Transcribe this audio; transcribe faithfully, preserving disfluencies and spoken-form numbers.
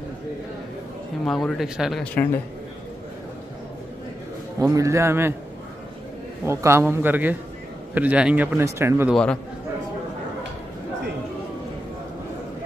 ये मागोरी टेक्सटाइल का स्टैंड है, वो मिल जाए हमें, वो काम हम करके फिर जाएंगे अपने स्टैंड पे दोबारा।